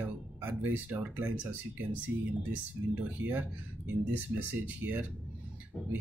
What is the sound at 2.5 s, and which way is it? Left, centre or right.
Speech, right.